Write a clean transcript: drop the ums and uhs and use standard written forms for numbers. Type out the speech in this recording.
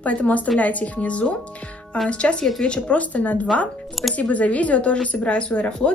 Поэтому оставляйте их внизу. А сейчас я отвечу просто на два. Спасибо за видео, тоже собираюсь в Аэрофлот.